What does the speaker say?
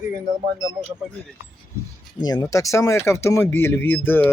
Гривен нормально можно померить. Ні, ну так само, як автомобіль від.